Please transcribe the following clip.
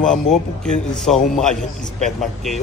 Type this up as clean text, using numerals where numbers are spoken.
Amor, porque eles só arrumam a gente esperto mais que eu.